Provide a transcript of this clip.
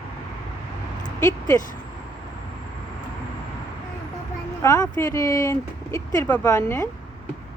İttir. Babaanne. Aferin. İttir babaanne.